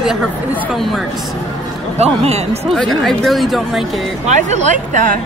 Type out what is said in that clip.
That his phone works. Oh man, so I really don't like it. Why is it like that?